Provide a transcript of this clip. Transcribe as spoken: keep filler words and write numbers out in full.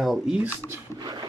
L East.